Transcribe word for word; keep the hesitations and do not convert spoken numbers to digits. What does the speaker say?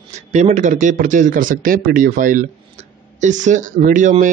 Payment करके purchase कर सकते हैं P D F file. इस वीडियो में।